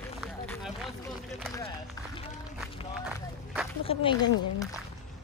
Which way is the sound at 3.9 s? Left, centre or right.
Centre.